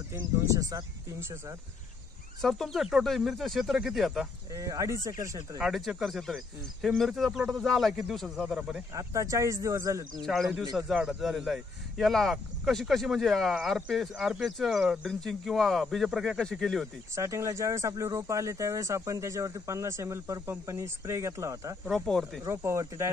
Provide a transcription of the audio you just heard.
3 207 307. Sir, तुमचं total मिरच्या क्षेत्र किती आता? 2.5 एकर क्षेत्र आहे. 2.5 एकर क्षेत्र आहे. हे मिरच्याचा प्लॉट आता झाला किती दिवसाचा साधारणपणे? आता 40 दिवस झाले. 40 दिवसात झाड झालेला आहे. याला कशी कशी म्हणजे RPH drenching किंवा बीज प्रक्रिया कशी केली होती? स्टार्टिंगला ज्यावेळेस आपले रोप आले त्यावेळेस आपण त्याच्यावरती 50 ml पर पंपनी स्प्रे घेतला होता. रोपावरती. रोपावरती.